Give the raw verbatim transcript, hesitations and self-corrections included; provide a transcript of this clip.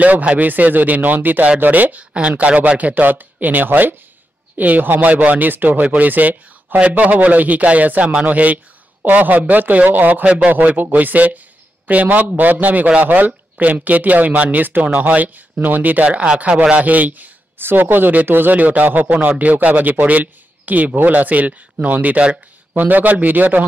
ভাবিছে যদি নন্দিতাৰ দৰে আন কাৰোবাৰ ক্ষেত্ৰত এনে হয়। এই সময় বৰ নিষ্ঠুৰ হৈ পৰিছে। সভ্য হ'বলৈ শিকাই এচাম মানুহেই অসভ্যতকৈও অসভ্য হৈ গৈছে। প্ৰেমক বদনামী কৰা হ'ল। প্ৰেম কেতিয়াও ইমান নিষ্ঠুৰ নহয়। নন্দিতাৰ আশা ভৰা সেই চকুযুৰি উজলি উঠা সপোনৰ ঢেউকা বাগি পৰিল। কি ভুল আছিল নন্দিতাৰ? বন্ধুসকল, ভিডিঅ'টো।